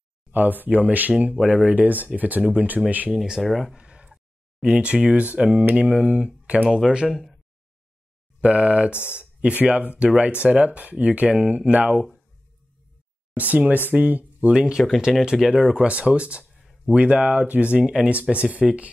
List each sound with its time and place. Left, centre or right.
0.3 s speech: right; by 1.8 s centre
1.8 s speech: right
3.1 s speech: centre
3.7 s a sound: right
4.1 s speech: centre
7.1 s speech: centre
8.4 s speech: right
11.7 s speech: right
13.4 s speech: right
14.5 s speech: centre